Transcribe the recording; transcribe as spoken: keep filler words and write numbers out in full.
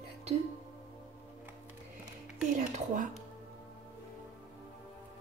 La deux et la trois.